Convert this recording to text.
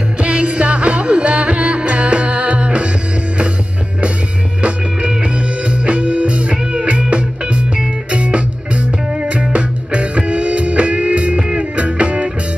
Gangsta of love.